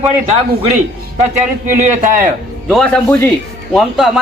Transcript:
પડી ધાગ ઉઘડી તો ત્યારે જ પેલું એ થાય. જોવા શંભુજી, આમ તો.